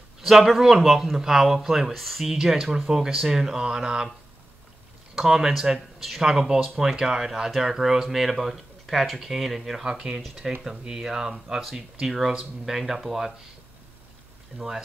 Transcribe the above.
What's up, everyone? Welcome to Power Play with CJ. I just want to focus in on comments that Chicago Bulls point guard Derrick Rose made about Patrick Kane and how Kane should take them. He obviously D Rose been banged up a lot in the last